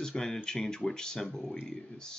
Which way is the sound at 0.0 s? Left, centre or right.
Centre.